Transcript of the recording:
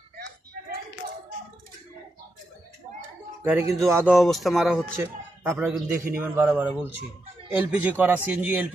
গাড়ি কিন্তু আদা অবস্থা মারা হচ্ছে, আপনারা কিন্তু দেখে নেবেন, বারে বারে বলছি। এলপিজি করা, সিএনজি।